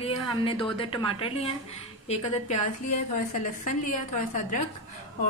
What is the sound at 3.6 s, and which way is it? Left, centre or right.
Speech, left.